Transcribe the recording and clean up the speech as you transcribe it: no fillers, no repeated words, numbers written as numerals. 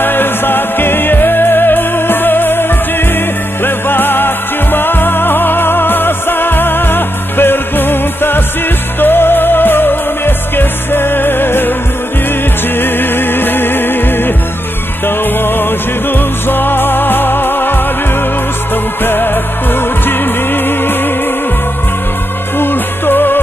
A quem eu mande levar-te uma rosa, pergunta se estou me esquecendo de ti. Tão longe dos olhos, tão perto de mim, por